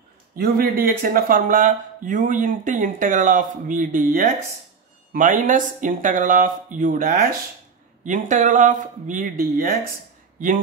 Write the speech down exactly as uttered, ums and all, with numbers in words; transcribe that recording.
UV dx என்ன formula? U into integral of v dx minus integral of u dash integral of v dx.